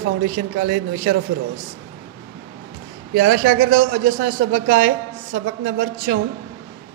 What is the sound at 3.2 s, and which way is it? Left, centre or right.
A woman's voice, right.